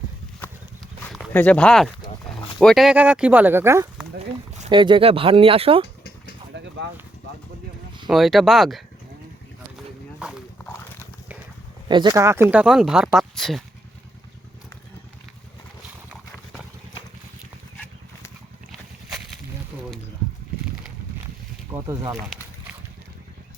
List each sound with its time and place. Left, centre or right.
1.1 s speech: centre
4.2 s speech: right
6.5 s a sound: right
8.0 s speech: centre
10.2 s horse: centre
11.9 s speech: centre
21.7 s speech: centre
22.3 s a sound: centre